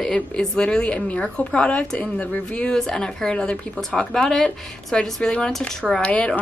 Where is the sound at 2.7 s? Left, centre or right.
Centre.